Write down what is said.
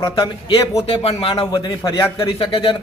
પ્રથમ એ પોતે પણ માનવ વધની ફરિયાદ કરી શકે છે.